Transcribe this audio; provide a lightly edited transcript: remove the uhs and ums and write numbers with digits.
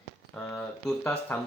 तुर्तास थांबतो.